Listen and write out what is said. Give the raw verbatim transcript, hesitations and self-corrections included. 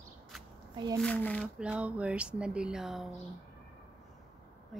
Ayan yung mga flowers na dilaw.